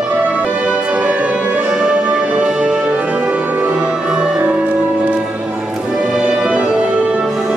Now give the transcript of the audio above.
(no speech)